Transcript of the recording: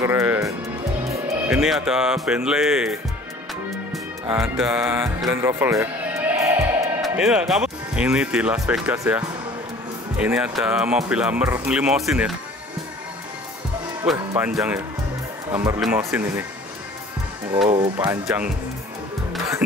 Keren. Ini ada Bentley, ada Land Rover ya. Ini kamu. Ini di Las Vegas ya. Ini ada mobil Hummer limosin ya. Wah, panjang ya. Hummer limosin ini. Wow, panjang.